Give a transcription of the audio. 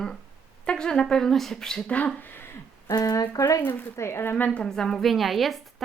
Także na pewno się przyda. Kolejnym tutaj elementem zamówienia jest